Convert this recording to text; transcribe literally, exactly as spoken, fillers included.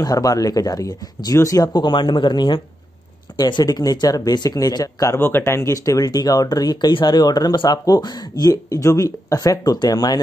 हर बार लेकर जा रही है। जीओसी आपको कमांड में करनी है, acidic nature, basic nature, carbocation की स्टेबिलिटी का ऑर्डर, ये कई सारे ऑर्डर हैं। बस आपको ये जो भी इफेक्ट होते हैं माइनस।